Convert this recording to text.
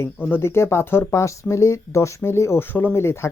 অন্যদিকে পাথর 5 মিলি, 10 মিলি ও 16 মিলি।